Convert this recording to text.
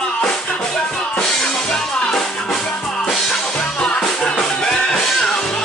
Alabama, Alabama, Alabama, Alabama.